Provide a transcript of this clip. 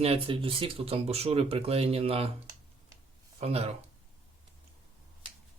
Від усіх, тут амбушури приклеєні на фанеру.